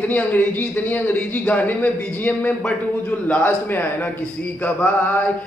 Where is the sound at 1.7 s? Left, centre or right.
Left.